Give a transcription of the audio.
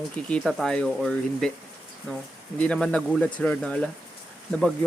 Kikita tayo or hindi, no? Hindi naman nagulat si Lord na ala, nabagyo.